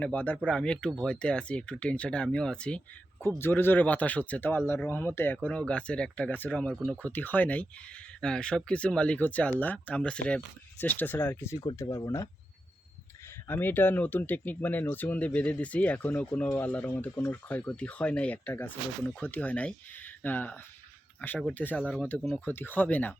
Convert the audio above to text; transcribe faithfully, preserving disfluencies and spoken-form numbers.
বাঁধার পরে আমি একটু ভয়তে আছি, একটু টেনশনে আমিও আছি। খুব জোরে জোরে বাতাস হচ্ছে, তাও আল্লাহর রহমতে এখনও গাছের একটা গাছেরও আমার কোনো ক্ষতি হয় নাই। সব কিছুর মালিক হচ্ছে আল্লাহ, আমরা সেটা চেষ্টা ছাড়া আর কিছুই করতে পারবো না। আমি এটা নতুন টেকনিক মানে নসিমন দিয়ে বেঁধে দিছি, এখনও কোনো আল্লাহর রহমতে কোনো ক্ষয়ক্ষতি হয় নাই, একটা গাছেরও কোনো ক্ষতি হয় নাই। আশা করতেছি আল্লাহর রহমতে কোনো ক্ষতি হবে না।